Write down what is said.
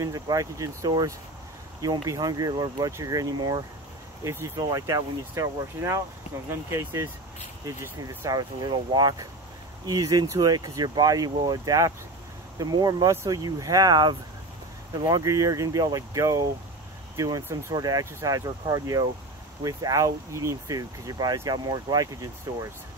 The glycogen stores, you won't be hungry or low blood sugar anymore if you feel like that when you start working out. So in some cases, you just need to start with a little walk, ease into it, because your body will adapt. The more muscle you have, the longer you're going to be able to go doing some sort of exercise or cardio without eating food, because your body's got more glycogen stores.